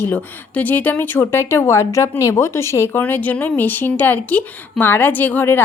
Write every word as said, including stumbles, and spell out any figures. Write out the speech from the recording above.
তো যেহেতু আমি ছোটো একটা ওয়ার্ড্রপ নেব, তো সেই কারণের জন্য মেশিনটা আর কি মারা যে ঘরে।